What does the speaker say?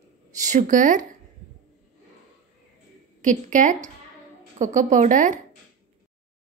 Sugar, KitKat, cocoa powder.